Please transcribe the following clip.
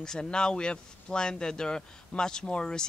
And now we have plants that are much more resistant.